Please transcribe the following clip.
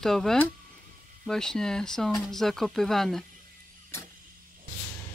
Właśnie są zakopywane.